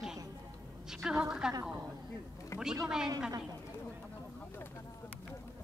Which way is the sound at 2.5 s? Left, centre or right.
Left.